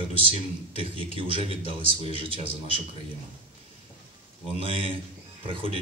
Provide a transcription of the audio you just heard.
Передусім тих, які вже віддали своє життя за нашу країну. Вони приходять.